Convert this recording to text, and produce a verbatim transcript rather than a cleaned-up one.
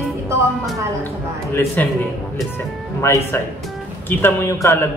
Ito ang makalat sa bahay. Listen, Lynn. Listen. My side. Kita mo yung kalat.